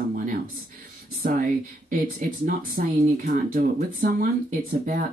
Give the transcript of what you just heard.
Someone else. So it's not saying you can't do it with someone. It's about